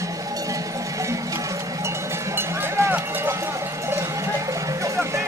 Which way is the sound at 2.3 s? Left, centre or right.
Right.